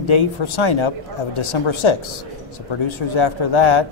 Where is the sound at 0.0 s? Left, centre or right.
Left.